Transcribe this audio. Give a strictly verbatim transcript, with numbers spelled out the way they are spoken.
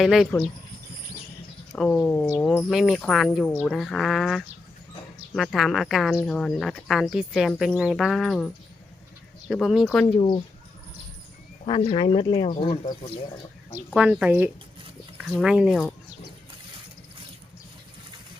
เลยพุ่น โอ้ไม่มีควานอยู่นะคะ มาถามอาการก่อนอาการพี่แซมเป็นไงบ้าง คือบ่มีคนอยู่ ควานหายหมดแล้วค่ะ โอ้นไปพุ่นแล้ว ควันไปข้างในแล้ว